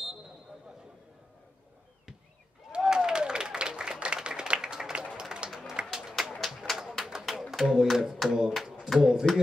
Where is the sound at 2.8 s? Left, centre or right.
Centre.